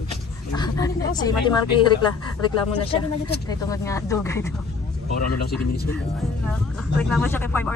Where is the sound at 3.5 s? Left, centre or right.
Centre.